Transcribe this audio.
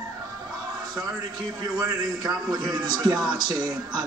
Mi dispiace.